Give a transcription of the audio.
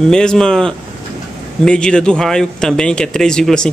Mesma medida do raio também, que é 3,5